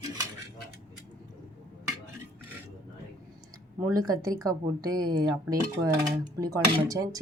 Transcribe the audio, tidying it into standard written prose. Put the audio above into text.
முழு கத்திரிக்காய் போட்டு அப்படியே புளிக்குழம்பு வச்சேன்.